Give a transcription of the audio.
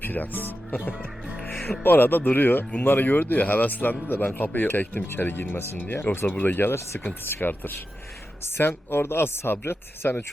Prens. Orada duruyor. Bunları gördü ya, heveslendi de ben kapıyı çektim içeri girmesin diye. Yoksa burada gelir sıkıntı çıkartır. Sen orada az sabret. Seni